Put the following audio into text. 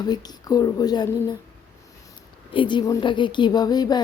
কী করবো জানি না, এই জীবনটাকে কীভাবেই বা।